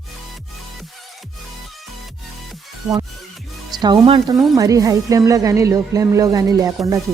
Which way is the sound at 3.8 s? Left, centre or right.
Centre.